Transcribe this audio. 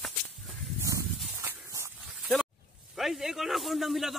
चलो गाइस एक अनाकोंडा मिला था।